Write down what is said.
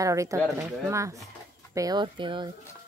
Ahorita otra vez más, peor quedó.